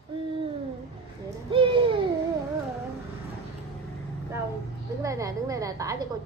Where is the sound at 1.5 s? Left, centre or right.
Centre.